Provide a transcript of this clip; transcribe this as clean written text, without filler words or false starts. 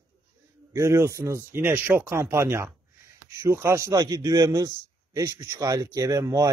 Görüyorsunuz yine şok kampanya. Şu karşıdaki düvemiz 5,5 aylık gebe.